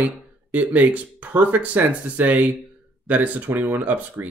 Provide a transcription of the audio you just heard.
It makes perfect sense to say that it's a 21 up screen.